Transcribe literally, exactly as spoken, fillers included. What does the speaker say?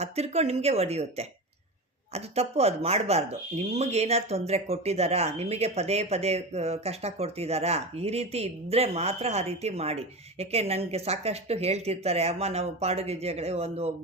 ಅದು ತಿರ್ಕೊಂಡು ನಿಮಗೆ ಒಡೆಯುತ್ತೆ. ಅದು ತಪ್ಪು, ಅದು ಮಾಡಬಾರ್ದು. ನಿಮಗೇನಾದ್ರು ತೊಂದರೆ ಕೊಟ್ಟಿದ್ದಾರಾ, ನಿಮಗೆ ಪದೇ ಪದೇ ಕಷ್ಟ ಕೊಡ್ತಿದ್ದಾರಾ, ಈ ರೀತಿ ಇದ್ದರೆ ಮಾತ್ರ ಆ ರೀತಿ ಮಾಡಿ. ಯಾಕೆ ನನಗೆ ಸಾಕಷ್ಟು ಹೇಳ್ತಿರ್ತಾರೆ, ಅಮ್ಮ ನಾವು ಪಾಡುಗೆಜ್ಜೆಗಳು ಒಂದು.